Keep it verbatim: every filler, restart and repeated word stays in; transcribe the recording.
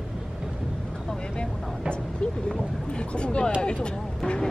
가방 왜 메고 나왔지? 그니까 내가 가방 죽어야겠다.